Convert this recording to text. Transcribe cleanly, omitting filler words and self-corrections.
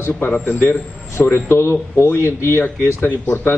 Para atender, sobre todo hoy en día que es tan importante.